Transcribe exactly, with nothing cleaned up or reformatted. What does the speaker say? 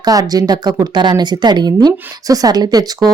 Urgent అక్క కుడతారా అనేసి అయితే అడిగింది. సో సర్లే తెచ్చుకో.